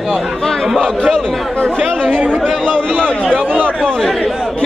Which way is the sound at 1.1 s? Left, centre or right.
Centre.